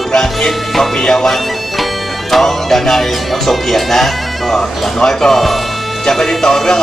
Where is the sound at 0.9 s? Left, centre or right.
Centre.